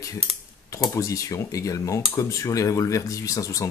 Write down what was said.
Trois positions également, comme sur les revolvers 1860.